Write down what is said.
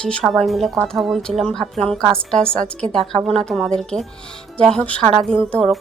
সবাই মিলে কথা বলছিলাম, ভাবলাম কাজটা আজকে দেখাবো না তোমাদেরকে। যাই হোক, সারাদিন তো।